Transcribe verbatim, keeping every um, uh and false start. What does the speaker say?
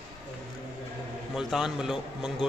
Multan Mongol.